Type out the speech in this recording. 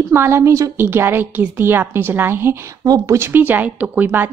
माला में जो 11-21 दिए आपने जलाए हैं वो बुझ भी जाए तो कोई बात।